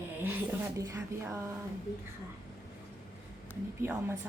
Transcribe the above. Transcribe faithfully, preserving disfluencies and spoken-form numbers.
สวัสดีค่ะพี่ออม สวัสดีค่ะ วันนี้พี่ออมมา